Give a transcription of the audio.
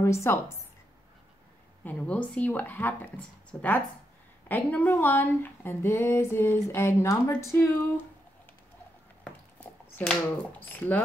Results. And we'll see what happens. So that's egg number 1, and this is egg number 2. So slow.